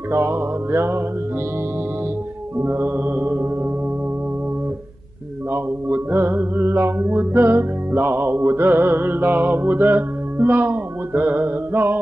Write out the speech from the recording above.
Calea lină. Laudă, laudă, laudă, laudă, laudă, laudă.